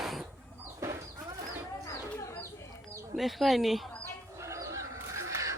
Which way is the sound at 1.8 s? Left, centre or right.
Left.